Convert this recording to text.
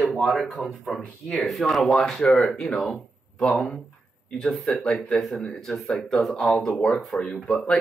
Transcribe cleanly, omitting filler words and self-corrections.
The water comes from here. If you want to wash your, you know, bum, you just sit like this and it just like does all the work for you. But like,